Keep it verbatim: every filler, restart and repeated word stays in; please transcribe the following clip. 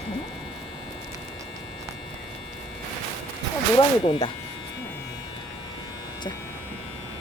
응? 어, 노랑이도 온다. 자.